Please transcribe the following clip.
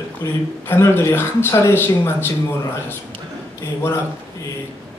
우리 패널들이 한 차례씩만 질문을 하셨습니다. 워낙 이